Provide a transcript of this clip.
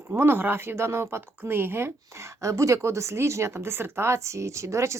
Монографії, в даному випадку книги, будь-якого дослідження, там, дисертації, чи, до речі,